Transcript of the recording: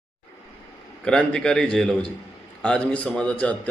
क्रांतिकारी जय लहुजी. आज मी समाजाच्या अत्यंत